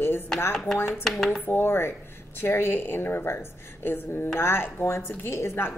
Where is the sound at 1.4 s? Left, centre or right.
Left.